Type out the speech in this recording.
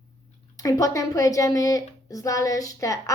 I potem pojedziemy znaleźć te.